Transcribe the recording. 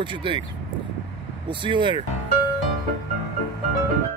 What you think. We'll see you later.